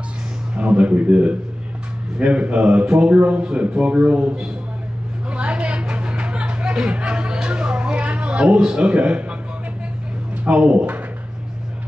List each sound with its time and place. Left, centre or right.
0.6 s a man's voice: right
5.3 s music: right
10.3 s speech: right